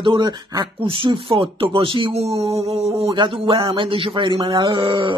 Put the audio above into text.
Accussì forte, così, che tu veramente ci fai rimanere.